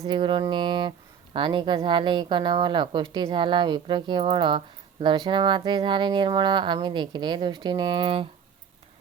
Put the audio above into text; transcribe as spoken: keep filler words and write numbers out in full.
श्रीगुरूंनी. अनेक झाले एक नवल, कोष्टी झाला विप्र केवळ. दर्शन मात्रे झाले निर्मळ, आम्ही देखिले दृष्टीने.